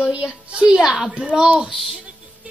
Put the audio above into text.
Here. See ya, bros.